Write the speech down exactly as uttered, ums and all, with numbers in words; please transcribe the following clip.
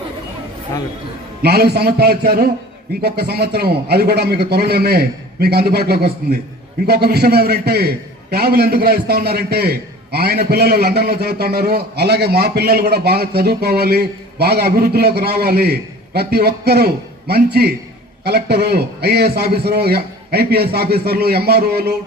నాలుగు సంవత్సరాలు ఇచ్చారు. ఇంకొక సంవత్సరం, అది కూడా మీకు త్వరలోనే మీకు అందుబాటులోకి వస్తుంది. ఇంకొక విషయం ఏమంటే, ట్యాబులు ఎందుకు రాయిస్తా ఉన్నారంటే, ఆయన పిల్లలు లండన్లో చదువుతున్నారు. అలాగే మా పిల్లలు కూడా బాగా చదువుకోవాలి, బాగా అభివృద్ధిలోకి రావాలి. ప్రతి ఒక్కరూ మంచి collector, IAS officer, IPS ఆఫీసర్లు, ఎంఆర్ఓలు.